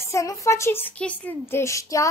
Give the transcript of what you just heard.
Să nu faceți chestii de ăștia.